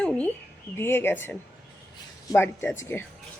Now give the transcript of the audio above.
উনি দিয়ে গেছেন বাড়িতে আজকে।